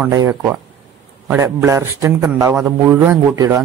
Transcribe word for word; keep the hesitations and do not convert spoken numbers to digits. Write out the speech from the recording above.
കൊണ്ടുപോയി വെക്കുക. അവിടെ ബ്ലർ സ്ട്രെങ്ത് ഉണ്ടാവും, അത് മുഴുവൻ കൂട്ടിയിടുക.